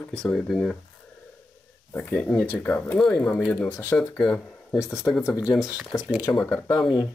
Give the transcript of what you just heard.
Są jedynie takie nieciekawe. No i mamy jedną saszetkę. Jest to, z tego co widziałem, saszetka z 5 kartami.